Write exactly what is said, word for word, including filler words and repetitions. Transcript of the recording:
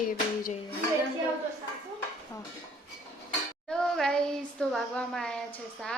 બેસી જઈએ. હા, હેલો ગાઈસ, તો વાગવામાં આવ્યા છે સાત.